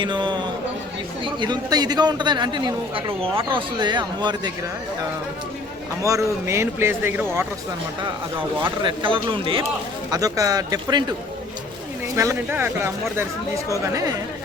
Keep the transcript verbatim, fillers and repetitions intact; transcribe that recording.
నేను ఇదంతా ఇదిగా ఉంటుందని అంటే నేను అక్కడ వాటర్ వస్తుంది అమ్మవారి దగ్గర, ఆ, అమ్మవారు మెయిన్ ప్లేస్ దగ్గర వాటర్ వస్తుంది అనమాట. అది ఆ వాటర్ రెడ్ కలర్లో ఉండి అదొక డిఫరెంట్ స్మెల్. అంటే అక్కడ అమ్మవారి దర్శనం తీసుకోగానే.